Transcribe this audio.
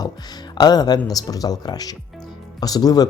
Але, напевно, на спортзал краще. Особливо,